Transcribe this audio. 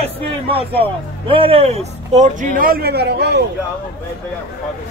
اسم این بازار برس اورجینال ببر آقا.